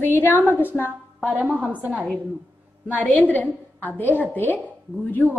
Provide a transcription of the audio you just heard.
ശ്രീരാമകൃഷ്ണ പരമഹംസനായിരുന്നു. നരേന്ദ്രൻ അദ്ദേഹത്തെ ഗുരുവായി.